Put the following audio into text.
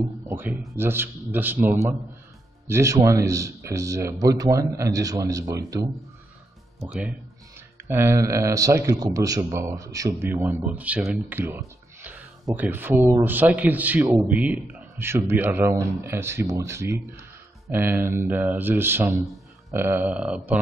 Okay, that's normal. This one is 0.1 and this one is 0.2. Okay, and cycle compressor power should be 1.7 kilowatt. Okay, for cycle COP should be around 3.3, and there is some.